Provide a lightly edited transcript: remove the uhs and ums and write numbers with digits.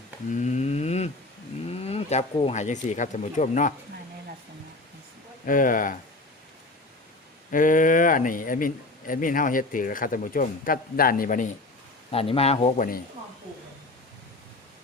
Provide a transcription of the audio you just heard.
จับคู่ให้จังสี่ครับท่านผู้ชมเนาะ มาในลักษณะจังซี้ เออ เออ อันนี้แอดมินเฮาเฮ็ดถือแล้วครับท่านผู้ชมก็ด้านนี้บัดนี้ ด้านนี้มาหกบัดนี้